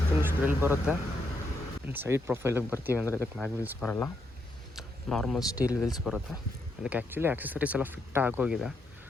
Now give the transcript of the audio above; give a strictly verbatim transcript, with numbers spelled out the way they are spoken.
Finish grill ಬರುತ್ತೆ. Side ಪ್ರೊಫೈಲಿಗೆ ಬರ್ತೀವಿ ಅಂದರೆ ಇದಕ್ಕೆ ಮ್ಯಾಗ್ ವೀಲ್ಸ್ ಬರಲ್ಲ, normal steel wheels ಬರುತ್ತೆ. ಅದಕ್ಕೆ ಆ್ಯಕ್ಚುಲಿ ಆಕ್ಸೆಸರೀಸ್ ಎಲ್ಲ ಫಿಟ್ ಆಗೋಗಿದೆ.